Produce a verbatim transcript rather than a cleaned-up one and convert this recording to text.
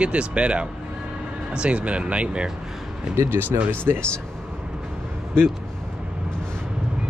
Get this bed out. This thing's been a nightmare. I did just notice this. Boop.